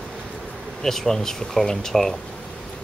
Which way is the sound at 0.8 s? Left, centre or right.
Centre.